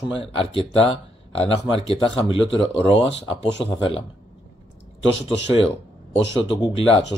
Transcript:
Αρκετά, να έχουμε αρκετά χαμηλότερο ROAS από όσο θα θέλαμε. Τόσο το SEO, όσο το Google Ads,